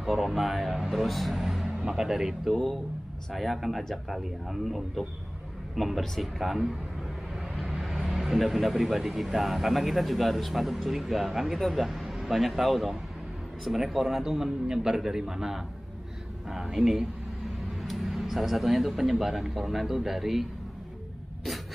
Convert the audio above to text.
Corona ya. Terus maka dari itu saya akan ajak kalian untuk membersihkan benda-benda pribadi kita, karena kita juga harus patut curiga kan, kita udah banyak tahu dong sebenarnya corona itu menyebar dari mana. Nah, ini salah satunya itu penyebaran corona itu dari.